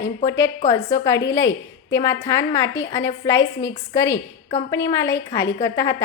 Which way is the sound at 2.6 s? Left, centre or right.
Left.